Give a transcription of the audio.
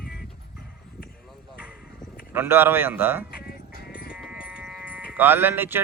260 ఉందా? కాళ్ళు ఎన్ని ఇచ్చాడు?